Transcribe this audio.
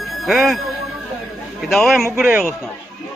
হ্যাঁ? কিতা ওই মুখ ঘুরে অবস্থা।